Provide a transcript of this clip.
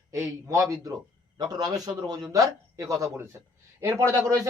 এই মহাবিদ্রোহ। ডক্টর রমেশচন্দ্র মজুমদার এ কথা বলেছেন। এরপরে দেখো রয়েছে